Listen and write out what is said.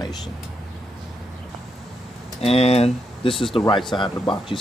And this is the right side of the box. You